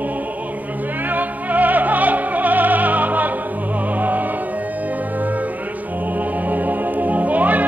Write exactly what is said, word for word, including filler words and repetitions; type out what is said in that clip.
(no speech)